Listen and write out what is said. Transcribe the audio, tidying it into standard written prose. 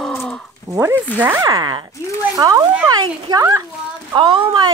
What is that? Oh my God. Oh my.